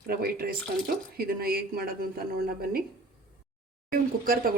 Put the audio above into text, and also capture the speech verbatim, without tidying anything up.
White rice ಬಂತು. ಇದನ್ನು ಹೇಗೆ ಮಾಡೋದು ಅಂತ ನೋಡೋಣ ಬನ್ನಿ. ಒಂದು ಕುಕ್ಕರ್ ತಗೊಂಡು.